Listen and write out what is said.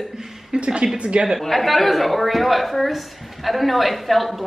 To keep it together. I thought it was an Oreo at first. I don't know, it felt